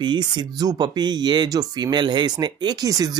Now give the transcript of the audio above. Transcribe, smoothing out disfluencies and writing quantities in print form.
सिज्जू puppy, ये जो female है इसने एक ही सिज्जू।